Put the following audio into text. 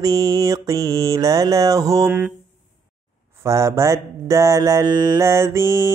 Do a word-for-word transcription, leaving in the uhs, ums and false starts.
قيل لهم فبدل الذي.